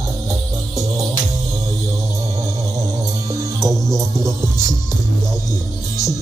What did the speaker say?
Kawula aturaken sugeng rawuh.